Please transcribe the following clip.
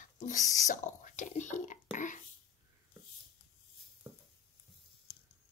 Salt in here.